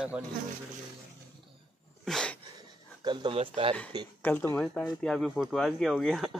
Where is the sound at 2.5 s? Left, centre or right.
Centre.